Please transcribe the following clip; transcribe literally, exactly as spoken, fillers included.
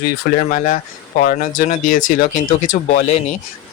জুঁই ফুলের মালা পরানোর জন্য দিয়েছিল, কিন্তু কিছু বলেনি।